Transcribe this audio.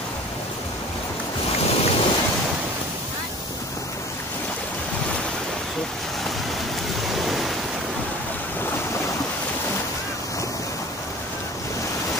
(no speech)